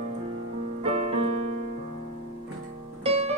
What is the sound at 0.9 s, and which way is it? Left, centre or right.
Keyboard, centre.